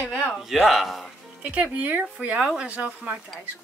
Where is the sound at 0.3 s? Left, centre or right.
Centre.